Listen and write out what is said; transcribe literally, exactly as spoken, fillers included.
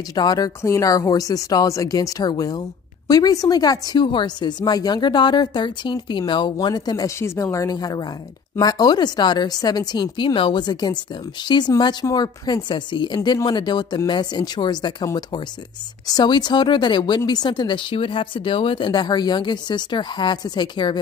Daughter clean our horses' stalls against her will? We recently got two horses. My younger daughter, thirteen female, wanted them as she's been learning how to ride. My oldest daughter, seventeen female, was against them. She's much more princessy and didn't want to deal with the mess and chores that come with horses. So we told her that it wouldn't be something that she would have to deal with and that her youngest sister had to take care of it.